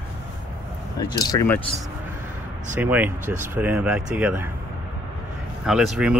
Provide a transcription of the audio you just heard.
It's just pretty much same way, just putting it back together. Now let's remove.